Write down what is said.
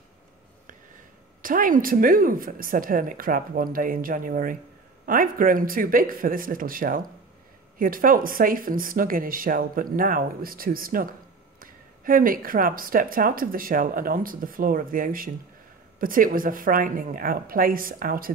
Time to move, said Hermit Crab one day in January. I've grown too big for this little shell. He had felt safe and snug in his shell, but now it was too snug. Hermit Crab stepped out of the shell and onto the floor of the ocean. But it was a frightening place out in